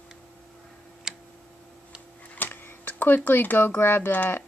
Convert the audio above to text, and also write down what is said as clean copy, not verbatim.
Let's quickly go grab that.